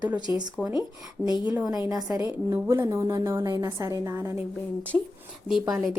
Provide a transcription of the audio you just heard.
చేసుకొని నెయ్యిలోనైనా సరే నువ్వుల నూనెలోనైనా సరే నాననివ్వించి దీపాలు అయితే.